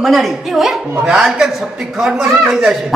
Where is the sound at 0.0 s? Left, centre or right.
Centre.